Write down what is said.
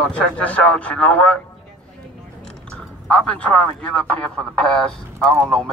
Check this out. You know what? I've been trying to get up here for the past, I don't know,